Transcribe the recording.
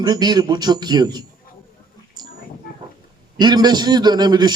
Ömrü 1,5 yıl. 25. Dönemi.